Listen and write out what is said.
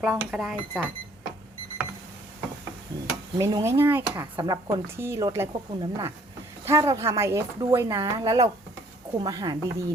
กล้องก็ได้จ้ะ เมนูง่ายๆค่ะสำหรับคนที่ลดและควบคุมน้ำหนัก ถ้าเราทำ IF ด้วยนะ แล้วเรา คุมอาหารดีๆ